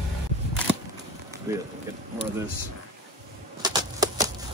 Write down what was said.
We'll get more of this.